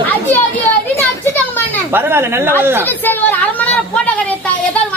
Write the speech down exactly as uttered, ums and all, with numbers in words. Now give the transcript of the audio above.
அடி அடி அடின்னு அடிச்சுட்டாங்கம்மா என்ன. பரவாயில்ல, நல்ல உததான். அடிச்சுட்டு சரி, ஒரு அரை மணி நேரம் போட்ட கடை ஏதாவது.